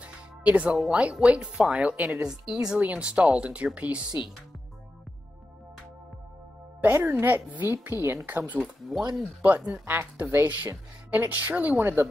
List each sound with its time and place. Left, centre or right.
0.0 s music: right
0.7 s speech: centre
1.1 s a woman's voice: centre
6.8 s speech: right
8.0 s a woman's voice: right
8.9 s speech: centre
9.4 s a woman's voice: right